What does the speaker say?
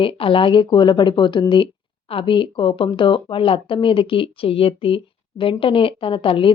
అలాగే కూలబడిపోతుంది. అభి కోపంతో వాళ్ళ అత్త మీదకి చెయ్యెత్తి వెంటనే తన తల్లి.